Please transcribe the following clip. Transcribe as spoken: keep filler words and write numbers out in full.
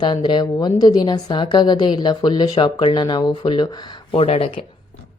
ಅಂದರೆ ಒಂದು ದಿನ ಸಾಕಾಗೋದೇ ಇಲ್ಲ ಫುಲ್ಲು ಶಾಪ್ಗಳನ್ನ ನಾವು ಫುಲ್ಲು ಓಡಾಡೋಕ್ಕೆ.